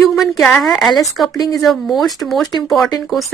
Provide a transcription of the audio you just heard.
युग्मन क्या है? LS coupling is a most most important question.